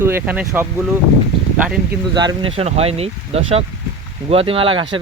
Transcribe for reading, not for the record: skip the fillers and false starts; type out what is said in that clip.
এখানে সবগুলো কাটিং কিন্তু জার্মিনেশন হয়নি। দর্শক, গুয়াতেমালা ঘাসের।